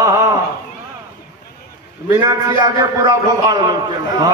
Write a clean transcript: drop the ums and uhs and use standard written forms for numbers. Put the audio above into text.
मीनाक्षी आगे पूरा भोपाल।